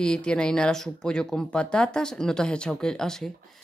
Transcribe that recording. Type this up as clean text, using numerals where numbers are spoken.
Y tiene Ainara su pollo con patatas. No te has echado que... Ah, sí.